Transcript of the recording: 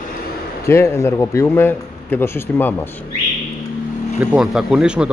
Και ενεργοποιούμε και το σύστημά μας. Λοιπόν, θα κουνήσουμε το